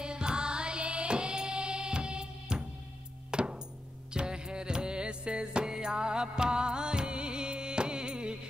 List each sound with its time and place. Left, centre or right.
0.0 s music: right